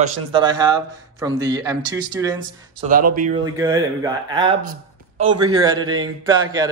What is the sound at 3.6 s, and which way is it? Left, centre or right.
Speech, centre.